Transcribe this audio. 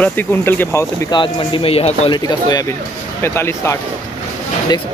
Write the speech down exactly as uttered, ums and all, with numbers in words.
प्रति क्विंटल के भाव से बिका आज मंडी में यह क्वालिटी का सोयाबीन पैंतालीस साठ। देख सकते।